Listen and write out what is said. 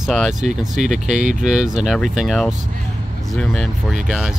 Side so you can see the cages and everything else. Zoom in for you guys.